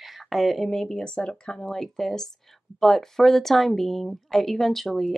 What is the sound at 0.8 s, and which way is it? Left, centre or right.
Speech, centre.